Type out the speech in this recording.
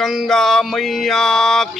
Ganga Maiya.